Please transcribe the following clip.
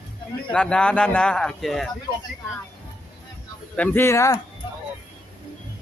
นั่นนะนั่นนะโอเค เต็มที่นะ